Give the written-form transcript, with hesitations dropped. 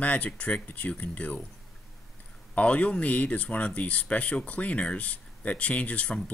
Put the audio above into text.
Magic trick that you can do. All you'll need is one of these special cleaners that changes from